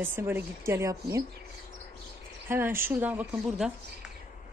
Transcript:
Böyle git gel yapmayayım. Hemen şuradan bakın burada.